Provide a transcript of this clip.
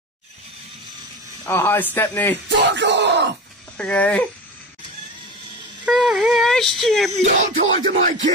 Oh, hi, Stepney. Fuck off! Okay. Hi, Stepney. Don't talk to my kid!